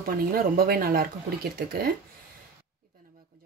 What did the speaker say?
பண்ணிங்கன்னா ரொம்பவே நல்லாயிருக்கும் குடிக்கிறதுக்கு. இப்போ நம்ம கொஞ்சம்.